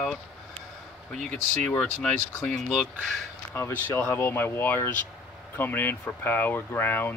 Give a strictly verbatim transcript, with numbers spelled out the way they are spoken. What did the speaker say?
But you can see where it's a nice clean look. Obviously I'll have all my wires coming in for power, ground.